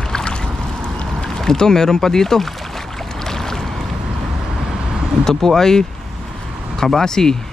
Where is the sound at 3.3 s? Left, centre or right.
Centre.